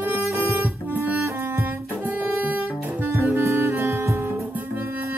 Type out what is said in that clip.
(no speech)